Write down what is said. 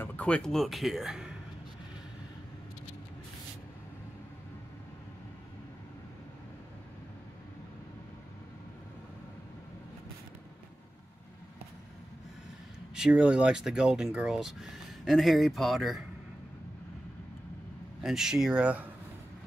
Have a quick look here. She really likes the Golden Girls and Harry Potter and She-Ra.